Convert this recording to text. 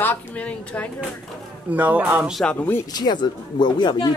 Documenting Tanger? No, I'm shopping. We have a